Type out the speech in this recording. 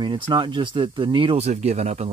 It's not just that the needles have given up and